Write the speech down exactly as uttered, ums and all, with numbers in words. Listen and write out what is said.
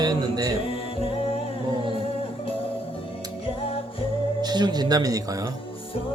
했는데 뭐 최종 진단이니까요.